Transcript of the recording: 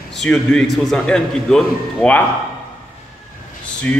Sur 2 exposant n qui donne 3 sur.